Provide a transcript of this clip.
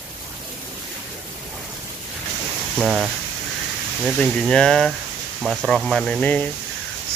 Nah, ini tingginya Mas Rohman ini.